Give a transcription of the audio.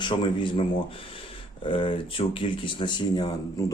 Якщо ми візьмемо цю кількість насіння, ну,